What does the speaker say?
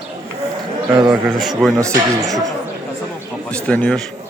Evet arkadaşlar, şu koyunlar 8,5 isteniyor.